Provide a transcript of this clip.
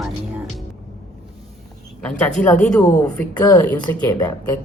มาณนี้ฮะ หลังจากที่เราได้ดู figure อินุสเกะแบบใก